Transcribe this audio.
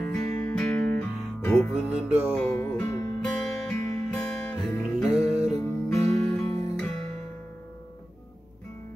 Open the door and let him in.